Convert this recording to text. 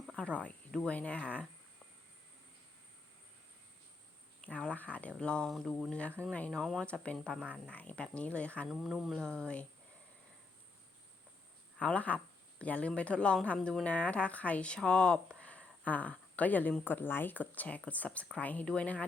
อร่อยด้วยนะคะ เอาละค่ะ เดี๋ยวลองดูเนื้อข้างในเนาะว่าจะเป็นประมาณไหนแบบนี้เลยค่ะ นุ่มๆเลย เอาละค่ะ อย่าลืมไปทดลองทำดูนะ ถ้าใครชอบ ก็อย่าลืมกดไลค์ กดแชร์ กด Subscribe ให้ด้วยนะคะ